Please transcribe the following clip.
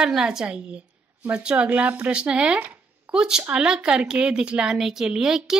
करना चाहिए। बच्चों, अगला प्रश्न है, कुछ अलग करके दिखलाने के लिए किन